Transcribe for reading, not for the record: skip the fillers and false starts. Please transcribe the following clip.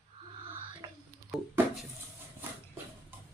Action.